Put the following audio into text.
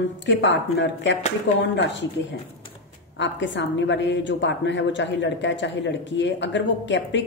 के partner Capricorn राशि के हैं, आपके सामने वाले जो पार्टनर है वो चाहे लड़का है चाहे लड़की है, अगर वो